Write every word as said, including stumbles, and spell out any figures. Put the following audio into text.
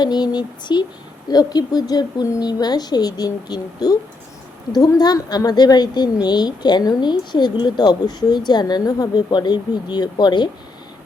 বানিয়ে নিচ্ছি। লক্ষ্মী পুজোর পূর্ণিমা, সেই দিন কিন্তু ধুমধাম আমাদের বাড়িতে নেই। কেন নেই সেগুলো তো অবশ্যই জানানো হবে পরের ভিডিও পরে।